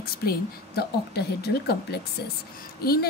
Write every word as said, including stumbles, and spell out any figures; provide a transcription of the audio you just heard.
Explain the octahedral complexes. In